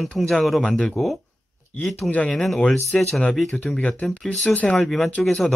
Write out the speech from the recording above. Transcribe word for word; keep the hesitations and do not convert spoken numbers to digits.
통장으로 만들고 이 통장에는 월세, 전화비, 교통비 같은 필수 생활비만 쪼개서.